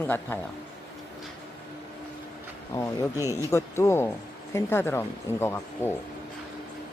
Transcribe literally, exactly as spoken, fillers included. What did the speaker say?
같아요. 어, 여기 이것도 펜타드럼인 것 같고.